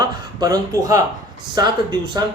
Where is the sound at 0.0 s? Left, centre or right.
Centre.